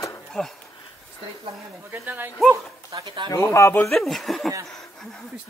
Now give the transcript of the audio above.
Straight lang yun eh. Maganda nga yun kasi taki-taki. Yung makabol din eh. Yeah.